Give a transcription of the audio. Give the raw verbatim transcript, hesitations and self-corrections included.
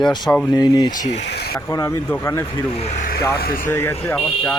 সব নিয়ে নিয়েছি। এখন আমি দোকানে ফিরবো, চা শেষ হয়ে গেছে, আবার চা।